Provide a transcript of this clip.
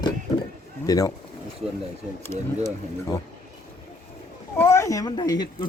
เดี๋ยวเนาะ ส่วนใดส่วนเสียเรื่องเห็น เอา โอ้ย ให้มันได้เฮ็ด